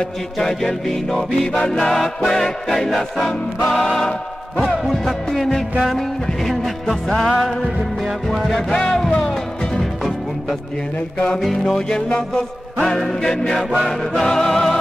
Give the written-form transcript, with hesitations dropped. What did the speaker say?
Chicha y el vino, viva la cueca y la samba. Dos puntas tiene el camino y en las dos alguien me aguarda. Dos puntas tiene el camino y en las dos alguien me aguarda.